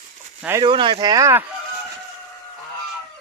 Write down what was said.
ไหนดูหน่อยแผลอะ